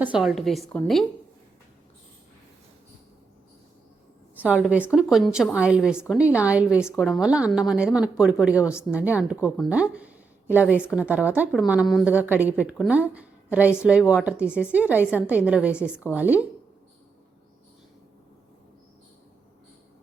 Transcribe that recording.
Salt వేసుకోండి. Salt వేసుకుని కొంచెం ఆయిల్ వేసుకోండి. ఇలా ఆయిల్ వేసుకోవడం వల్ల అన్నం అనేది మనకు పొడి పొడిగా వస్తుందండి, అంటుకోకుండా. ఇలా వేసుకున్న తర్వాత ఇప్పుడు మనం ముందుగా కడిగి పెట్టుకున్న రైస్లో వాటర్ తీసేసి రైస్ అంతా ఇందులో వేసేసుకోవాలి.